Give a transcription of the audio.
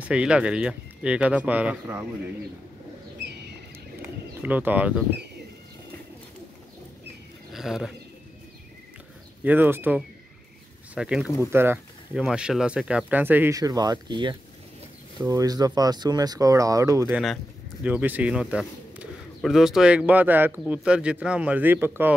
सही लग रही है, एक आधा पारा खराब हो जाएगी। चलो उतार दो यार। ये दोस्तों सेकंड कबूतर है, ये माशाल्लाह से कैप्टन से ही शुरुआत की है। तो इस दफ़ा अस्सू में इसको उड़ा उड़ू देना है जो भी सीन होता है। और दोस्तों एक बात है, कबूतर जितना मर्ज़ी पक्का हो।